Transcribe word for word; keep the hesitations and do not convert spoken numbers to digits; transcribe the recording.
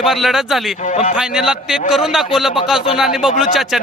लढत झाली, पण फायनलला ते करून दाखवलं बकासूर आणि बबलू चाचा.